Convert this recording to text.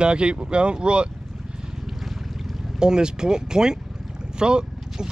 Now keep going right on this point. Throw it.